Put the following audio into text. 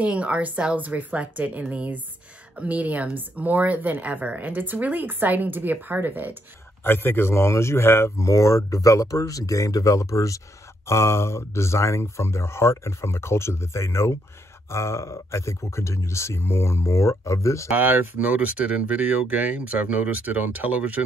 Seeing ourselves reflected in these mediums more than ever, and it's really exciting to be a part of it. I think as long as you have more developers and game developers designing from their heart and from the culture that they know, I think we'll continue to see more and more of this. I've noticed it in video games. I've noticed it on television.